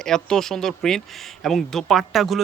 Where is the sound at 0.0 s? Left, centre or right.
Centre.